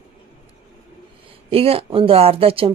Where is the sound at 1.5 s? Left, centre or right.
Right.